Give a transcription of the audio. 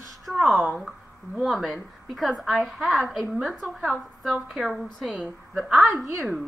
Strong woman because I have a mental health self-care routine that I use.